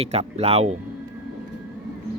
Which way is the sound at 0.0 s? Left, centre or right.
Right.